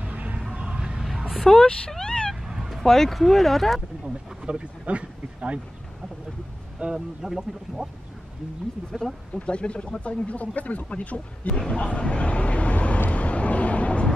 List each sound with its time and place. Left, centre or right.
0.0 s music: right
0.5 s music: right
1.4 s speech: centre
2.0 s cat: left
2.4 s fowl: centre
2.8 s speech: centre
4.0 s speech: right
6.8 s speech: right
7.2 s speech: centre
8.9 s speech: centre
9.3 s speech: left
11.5 s speech: left
12.0 s vehicle: left